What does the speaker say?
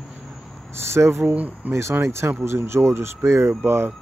Several Masonic temples in Georgia spared by